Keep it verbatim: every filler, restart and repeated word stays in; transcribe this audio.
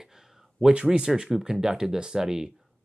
Which research group conducted the study?